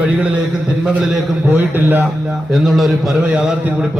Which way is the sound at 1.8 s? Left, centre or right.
Right.